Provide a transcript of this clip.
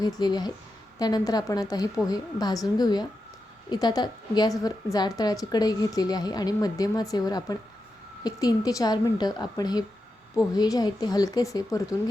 घेतलेली आहे. त्यानंतर आपण आता हे पोहे भाजून घेऊया. इथं आता गॅसवर जाड तळाची कढई घेतलेली आहे आणि मध्यम आचेवर आपण एक 3 ते 4 मिनटं आपण हे पोहे जे आहेत ते हलकेसे परतून.